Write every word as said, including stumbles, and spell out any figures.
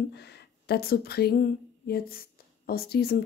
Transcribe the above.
dazu bringen, jetzt aus diesem